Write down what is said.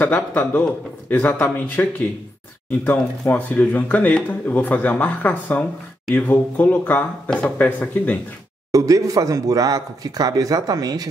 Adaptador exatamente aqui. Então, com o auxílio de uma caneta, eu vou fazer a marcação e vou colocar essa peça aqui dentro. Eu devo fazer um buraco que cabe exatamente.